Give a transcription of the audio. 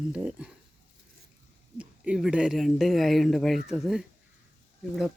ഇവിടെ 2 കായുണ്ട് പഴുത്തത്. ഇവിടെ.